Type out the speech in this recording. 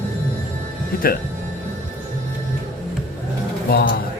히트. 와.